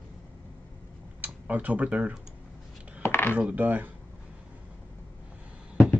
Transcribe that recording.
October 3rd. Let's roll the die.